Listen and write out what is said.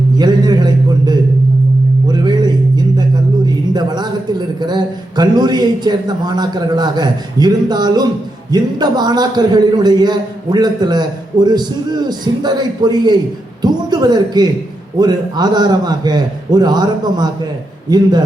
இளைஞர்களை கொண்டு, ஒருவேளை இந்த கல்லூரி, இந்த வளாகத்தில் இருக்கிற கல்லூரியைச் சேர்ந்த மாணாக்கர்களாக இருந்தாலும் இந்த மாணாக்கர்களினுடைய உள்ளத்தில் ஒரு சிறு சிந்தனை பொறியை தூண்டுவதற்கு ஒரு ஆதாரமாக, ஒரு ஆரம்பமாக இந்த.